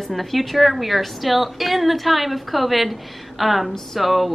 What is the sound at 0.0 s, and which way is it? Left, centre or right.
A woman's voice, centre.